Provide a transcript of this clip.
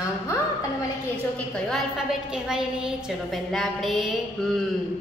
હા, તમે મને કહેજો કે કયો આલ્ફાબેટ કહેવાય એને. ચલો, પહેલાં આપણે.